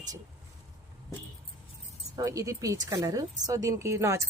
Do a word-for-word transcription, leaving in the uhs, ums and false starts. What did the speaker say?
So ఇది peach colour. So దీనికి notch.